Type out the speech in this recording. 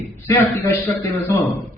새 학기가 시작되면서.